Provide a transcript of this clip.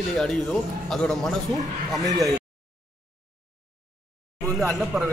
அடையுதோ அதோட மனசும் அமைதியாயிடும். வந்து அன்னப்பறவை.